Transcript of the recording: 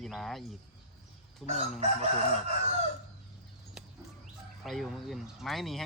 หลาอีก ชั่วโมงหนึ่งบ่ถึงหรอก ไปอยู่มื้ออื่นไม้นี่